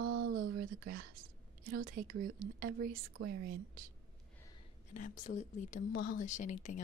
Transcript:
All over the grass. It'll take root in every square inch and absolutely demolish anything.